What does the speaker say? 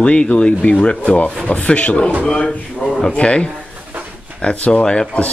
Legally be ripped off, officially. Okay? That's all I have to